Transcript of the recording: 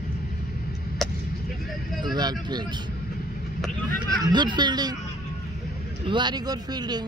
Well played. Good fielding. Very good fielding.